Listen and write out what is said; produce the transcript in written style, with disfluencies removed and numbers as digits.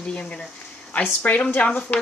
I sprayed them down before.